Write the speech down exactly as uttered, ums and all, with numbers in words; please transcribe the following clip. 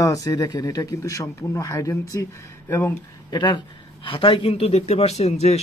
আছে। দেখেন, এটা কিন্তু সম্পূর্ণ হাইডেন্সি এবং এটার হাতায় কিন্তু দেখতে পাচ্ছেন যে।